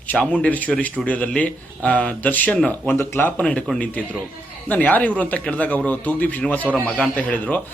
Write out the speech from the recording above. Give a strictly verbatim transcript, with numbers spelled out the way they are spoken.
ಚಾಮುಂಡೇಶ್ವರಿ ಸ್ಟುಡಿಯೋದಲ್ಲಿ ಆ, ದರ್ಶನ್ ಒಂದು ಕ್ಲಾಪನ್ನು ಹಿಡ್ಕೊಂಡು ನಿಂತಿದ್ರು. ನಾನು ಯಾರು ಇವರು ಅಂತ ಕೇಳಿದಾಗ ಅವರು ತೂಗುದೀಪ್ ಶ್ರೀನಿವಾಸ್ ಅವರ ಮಗ ಅಂತ ಹೇಳಿದ್ರು.